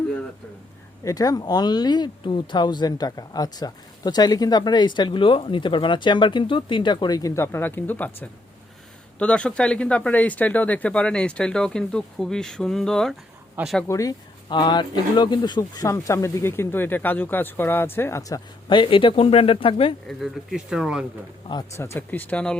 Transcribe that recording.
2000 টাকা। এটা অনলি 2000 টাকা। আচ্ছা, তো চাইলে কিন্তু আপনারা এই স্টাইলগুলো নিতে পারবেন। আর চেম্বার কিন্তু তিনটা করেই কিন্তু আপনারা কিন্তু পাচ্ছেন। তো দর্শক, চাইলে কিন্তু আপনারা এই স্টাইলটাও দেখতে পারেন। এই স্টাইলটাও কিন্তু খুবই সুন্দর আশা করি। আর এগুলোও কিন্তু খুব সামনের দিকে কিন্তু এটা কাজু কাজ করা আছে। আচ্ছা ভাই, এটা কোন ব্র্যান্ডের থাকবে? এটা হলো ক্রিস্টানো লঙ্কা। আচ্ছা, ক্রিস্টানো।